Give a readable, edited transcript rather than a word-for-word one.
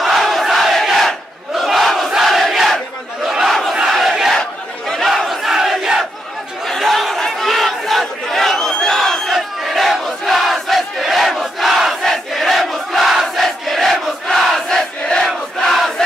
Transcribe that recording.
Vamos a verguear, nos vamos a verguear, nos vamos a verguear, nos vamos a verguear. Queremos clases, queremos clases, queremos clases, queremos clases, queremos clases, queremos clases.